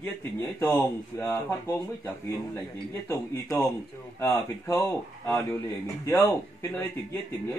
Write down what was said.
Yietv 12 dongh fatv gong maiv jaax guinx, laengz jiex yietv dongh i dongh finx kouv liuz leiz mingh ziouv. Fin ei 11 12